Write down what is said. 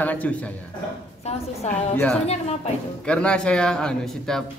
Sangat susah ya. Sangat susah. Ya. Susahnya kenapa itu? Karena saya setiap